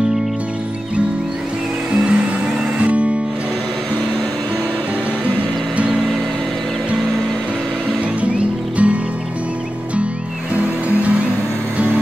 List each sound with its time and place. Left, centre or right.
1.9 s music: centre
8.2 s music: right
10.5 s music: right